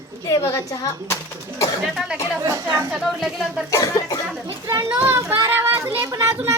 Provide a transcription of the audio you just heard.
ते बघा चहा. मित्रांनो, 12 वाजले पण अजून.